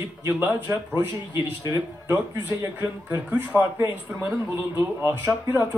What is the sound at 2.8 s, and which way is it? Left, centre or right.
Speech, right.